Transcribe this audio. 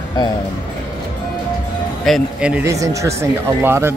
And it is interesting, a lot of